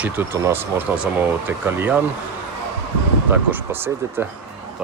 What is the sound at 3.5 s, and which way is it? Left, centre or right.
Speech, centre.